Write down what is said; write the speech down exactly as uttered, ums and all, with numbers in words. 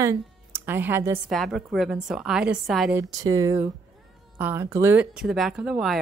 And I had this fabric ribbon, so I decided to uh, glue it to the back of the wire.